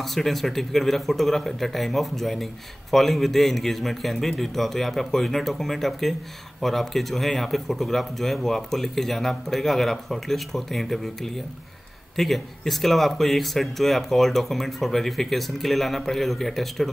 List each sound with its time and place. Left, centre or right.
0.0 s speech: centre
12.2 s speech: centre